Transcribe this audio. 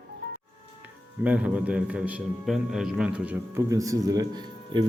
Merhaba değerli kardeşlerim, ben Ercüment Hoca. Bugün sizlere